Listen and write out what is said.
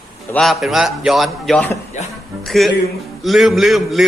แต่ว่าเป็นว่าย้อน คือ ลืม ลืมลืมลืม